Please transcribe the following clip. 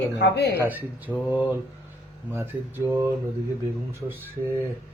খাবে? খাসির ঝোল, মাছের ঝোল, ওদিকে বেগুন সর্ষে।